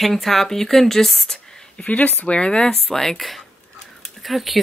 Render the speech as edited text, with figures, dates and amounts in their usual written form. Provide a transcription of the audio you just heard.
Tank top. You can just, if you just wear this, like, look how cute.